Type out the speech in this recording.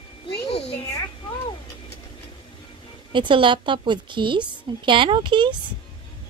These. It's a laptop with keys? Piano keys?